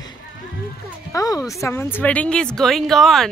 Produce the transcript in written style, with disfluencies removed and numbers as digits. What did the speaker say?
Oh, someone's wedding is going on.